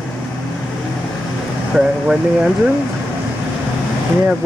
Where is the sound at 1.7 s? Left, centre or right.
Centre.